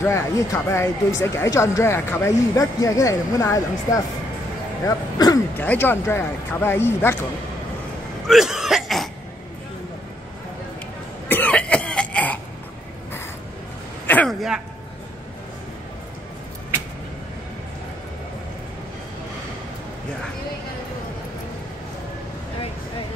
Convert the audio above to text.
Andrea với Cà tôi sẽ kể cho Andrea cà với Beck nha, cái này là bữa nay lận stuff. Yep. Kể cho Andrea cà với Beck lận. Yeah. Yeah.